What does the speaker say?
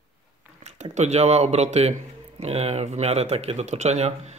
Tak to działa, obroty w miarę takie do toczenia.